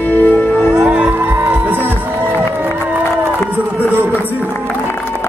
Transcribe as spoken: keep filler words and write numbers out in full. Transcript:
Gracias. Con mucho respeto, Patsy.